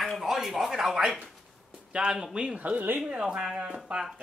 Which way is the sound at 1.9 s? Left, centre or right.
Centre.